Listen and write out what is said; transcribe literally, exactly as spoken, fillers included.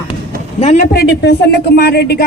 నల్లపరెడ్డి ప్రసన్న కుమార్ రెడ్డి గారు.